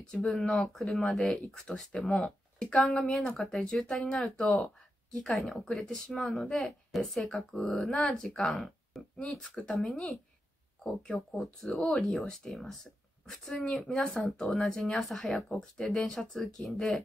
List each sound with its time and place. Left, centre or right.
0.0 s speech: centre
0.3 s speech: centre
8.0 s speech: centre
8.3 s speech: centre